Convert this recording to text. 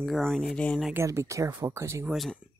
Growing it in. I got to be careful because he wasn't.